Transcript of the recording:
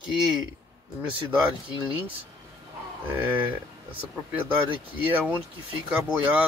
Aqui na minha cidade, aqui em Lins, essa propriedade aqui é onde que fica a boiada.